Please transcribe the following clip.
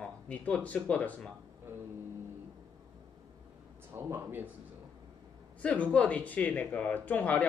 你都吃过的是吗？嗯，炒马面是什么？是如果你去那个中华料。